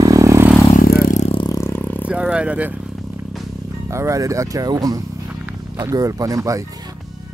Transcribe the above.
Yeah. See a rider there. A rider there carry a woman, a girl on him bike.